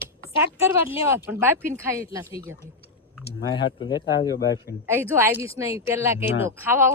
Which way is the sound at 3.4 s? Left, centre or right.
Left.